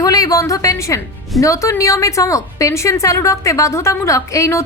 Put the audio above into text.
হলেই বন্ধ পেনশন। নতুন নিয়মে চমক, পেনশন চালু রাখতে বাধ্যতামূলক এই।